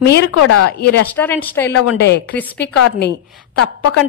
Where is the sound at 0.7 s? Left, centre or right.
Left.